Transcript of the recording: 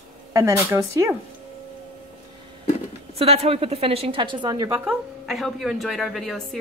And then it goes to you. So that's how we put the finishing touches on your buckle. I hope you enjoyed our video series.